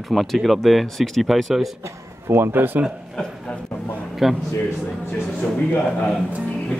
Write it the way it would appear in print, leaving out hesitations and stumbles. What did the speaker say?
For my ticket up there, 60 pesos for one person. Okay. Seriously. So we got.